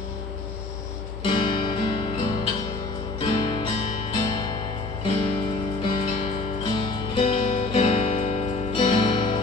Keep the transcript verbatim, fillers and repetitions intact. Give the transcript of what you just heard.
(no speech)